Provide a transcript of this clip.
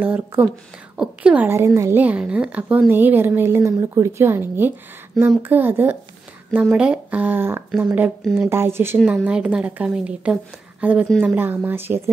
ഉള്ളവർക്കും ഒക്കെ വളരെ നല്ലതാണ്. അപ്പോൾ നെയ്യ് വെറും വയറ്റിൽ നമ്മൾ കുടിക്കുകയാണെങ്കിൽ നമുക്ക് അത് നമ്മുടെ ഡൈജഷൻ നന്നായിട്ട് നടക്കാൻ വേണ്ടിയിട്ടും അതുപോലെ തന്നെ നമ്മുടെ ആമാശയത്തിന്.